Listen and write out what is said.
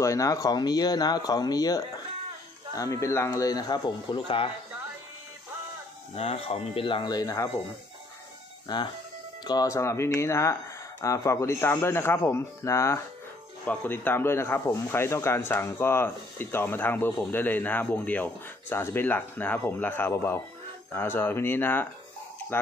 วยนะของมีเยอะนะของมีเยอะ นะมีเป็นลังเลยนะครับผมคุณลูกค้า นะของมีเป็นลังเลยนะครับผม นะ ก็สำหรับที่นี้นะฮะฝากกดติดตามด้วยนะครับผมนะ ฝากกดติดตามด้วยนะครับผมใครต้องการสั่งก็ติดต่อมาทางเบอร์ผมได้เลยนะฮะวงเดียว31หลักนะครับผมราคาเบาๆนะสำหรับที่นี้นะฮะ